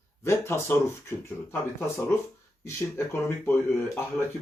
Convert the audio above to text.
Ve tasarruf kültürü. Tabi tasarruf işin ekonomik ahlaki.